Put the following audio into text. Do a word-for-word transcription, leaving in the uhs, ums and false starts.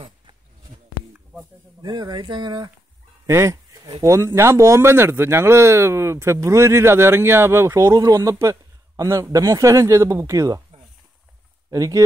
Rate എങ്ങനെ? ഏ ഞാൻ ബോംബെന്ന് എടുത്തു. ഞങ്ങൾ ഫെബ്രുവരിയിൽ അത് ഇറങ്ങിയ ഷോറൂമിൽ വന്നപ്പോൾ അന്ന് ഡെമോൺസ്ട്രേഷൻ ചെയ്തപ്പോൾ ബുക്ക് ചെയ്തതാ. എനിക്ക്.